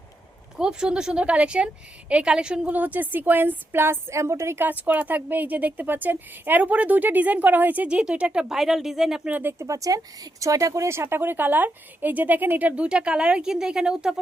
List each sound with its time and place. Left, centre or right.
0.5 s a woman's voice: centre
2.7 s speech: right
4.1 s a woman's voice: right
4.6 s a woman's voice: right
7.9 s a woman's voice: centre
9.3 s speech: right
9.6 s speech: right
10.8 s speech: right
12.8 s a woman's voice: centre